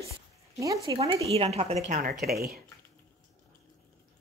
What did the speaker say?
Nancy wanted to eat on top of the counter today.